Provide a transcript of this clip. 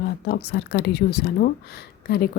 తర్వాత ఒకసారి కర్రీ చూసాను. కర్రీ.